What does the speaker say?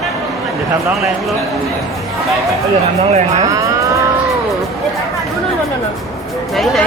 อย่าทำน้องแรงลูก อย่าทำน้องแรงนะ ไหนไหน